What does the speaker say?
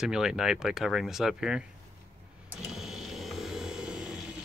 Simulate night by covering this up here.